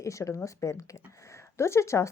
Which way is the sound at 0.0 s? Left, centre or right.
Left.